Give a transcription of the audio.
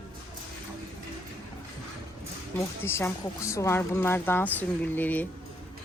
Muhteşem kokusu var. Bunlar dağ sümbülleri.